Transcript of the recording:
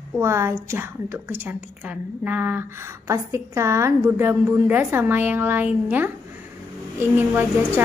wajah untuk kecantikan. Nah, pastikan bunda-bunda sama yang lainnya ingin wajah.